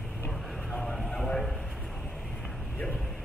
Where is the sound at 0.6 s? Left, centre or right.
Centre.